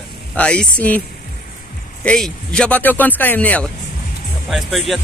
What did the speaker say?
Aí sim. Ei, já bateu quantos km nela? Rapaz, perdi.